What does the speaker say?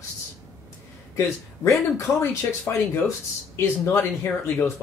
Because random comedy chicks fighting ghosts is not inherently Ghostbusters.